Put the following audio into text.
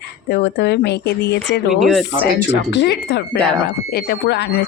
তো প্রথমে মেয়েকে দিয়েছে রোজ চকলেট, তারপরে আমরা এটা পুরো।